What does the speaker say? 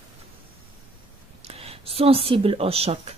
Sensible au choc.